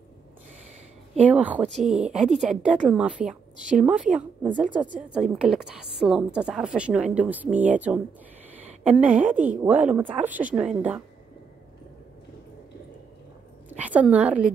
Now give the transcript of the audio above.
ايوا خوتي هذه تعدات المافيا، شي المافيا مازال يمكن لك تحصلهم، تتعرف شنو عندهم سمياتهم، اما هذه والو ما تعرفش شنو عندها. حتى النهار اللي.